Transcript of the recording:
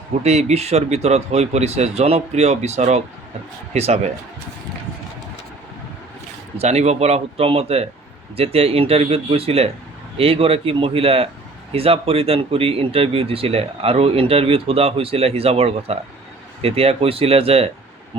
গোটেই বিশ্বৰ ভিতৰত হৈ পৰিছে জনপ্ৰিয় বিচাৰক হিচাপে। জানিব পৰা সূত্ৰ মতে, যেতিয়া ইণ্টাৰভিউত গৈছিলে, এইগৰাকী মহিলা হিজাব পৰিধান কৰি ইণ্টাৰভিউ দিছিলে আৰু ইণ্টাৰভিউত সোধা হৈছিলে হিজাবৰ কথা। তেতিয়া কৈছিলে যে।